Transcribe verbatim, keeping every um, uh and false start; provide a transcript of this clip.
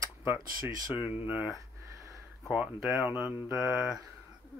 But she soon uh, quietened down and uh,